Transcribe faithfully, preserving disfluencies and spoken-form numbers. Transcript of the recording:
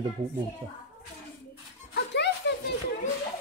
The water. Okay, so.